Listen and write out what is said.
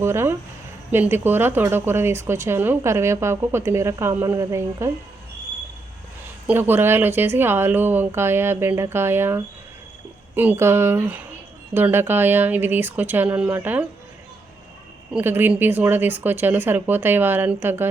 కూర, మెంతి కూర, తోటకూర తీసుకొచ్చాను. కరివేపాకు, కొత్తిమీర కామన్ కదా. ఇంకా కూరగాయలు వచ్చేసి ఆలు, వంకాయ, బెండకాయ, ఇంకా దొండకాయ ఇవి తీసుకొచ్చాను అనమాట. ఇంకా గ్రీన్ పీస్ కూడా తీసుకొచ్చాను, సరిపోతాయి వారానికి తగ్గ.